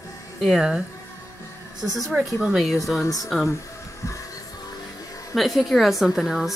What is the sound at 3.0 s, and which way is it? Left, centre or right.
Speech, left.